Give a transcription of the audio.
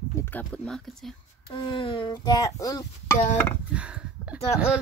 Nicht kaputt machen, ja. Der unter.